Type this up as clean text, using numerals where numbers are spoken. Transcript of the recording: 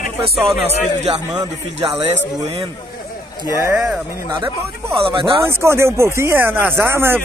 O pessoal, né, os filhos de Armando, filho de Alessio, Bueno, que é, a meninada é boa de bola, vai dar. Vamos esconder um pouquinho nas armas.